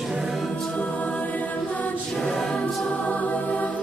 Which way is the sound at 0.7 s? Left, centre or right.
Left.